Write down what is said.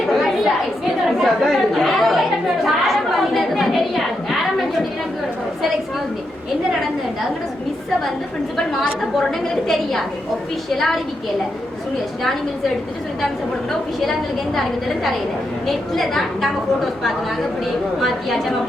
Sir, excuse me, என்ன நடந்ததுன்னா எங்களோட மிஸ்ஸை வந்து பிரின்சிபல் மாத்த போறோம்னு எங்களுக்கு தெரியாது. ஒஃபிஷியலா அறிவிக்கல. ஷிராணி மிஸ் எடுத்துட்டு சுனிதா மிஸ்ஸை போடணும். ஒஃபிஷியலா எங்களுக்கு எந்த அறிவித்தலும் தரையில. நெட்ல தான் நாங்க போட்டோஸ் பார்த்தோம். நாங்க இப்படி மாத்தியாச்சம். அப்படி.